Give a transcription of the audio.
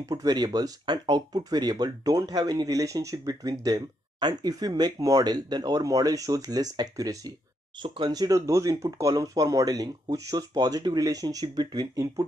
Input variables and output variable don't have any relationship between them, and if we make model, then our model shows less accuracy. So consider those input columns for modeling which shows positive relationship between input